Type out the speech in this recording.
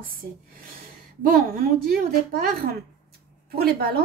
Bon, on nous dit au départ, pour les balances,